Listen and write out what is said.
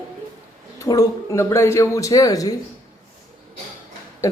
થોડુંક નબળાઈ જેવું છે હજી.